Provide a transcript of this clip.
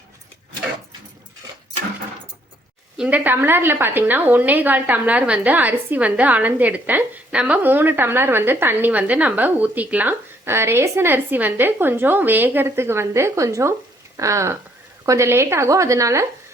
இந்த டம்ளரில் பார்த்தீங்கன்னா 1.25 டம்ளர் வந்து அரிசி வந்து அளந்து எடுத்தேன். நம்ம 3 டம்ளர் வந்து தண்ணி வந்து நம்ம ஊற்றிக்கலாம். ரேஷன் அரிசி வந்து கொஞ்சம் வேகிறதுக்கு வந்து கொஞ்சம் லேட் ஆகும். அதனால